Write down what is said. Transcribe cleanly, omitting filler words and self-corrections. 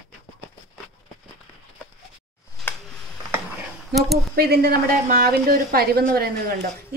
നോക്കൂ, ഇപ്പം ഇതിന്റെ നമ്മുടെ മാവിന്റെ ഒരു പരിവെന്ന് പറയുന്നത് കണ്ടോ?